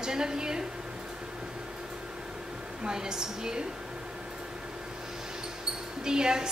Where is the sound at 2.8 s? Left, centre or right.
Centre.